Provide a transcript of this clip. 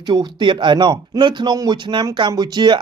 ជុះទៀតឯណោះ។ នៅក្នុងមួយឆ្នាំកម្ពុជា